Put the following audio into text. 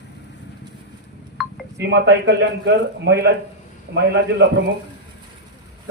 सीमाताई कल्याणकर, महिला जिल्हा प्रमुख.